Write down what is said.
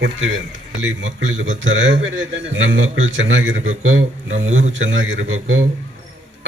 ಕೊಡ್ತೀವಿ ಅಂತ. ಅಲ್ಲಿ ಮಕ್ಕಳು ಇಲ್ಲಿ ಬರ್ತಾರೆ, ನಮ್ಮ ಮಕ್ಕಳು ಚೆನ್ನಾಗಿರ್ಬೇಕು, ನಮ್ಮ ಊರು ಚೆನ್ನಾಗಿರ್ಬೇಕು.